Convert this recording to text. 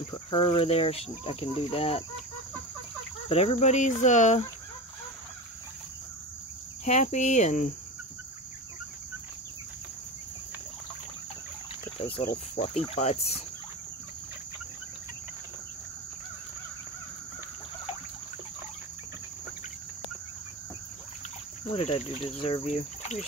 Put her over there. I can do that. But everybody's happy, and look at those little fluffy butts. What did I do to deserve you? You're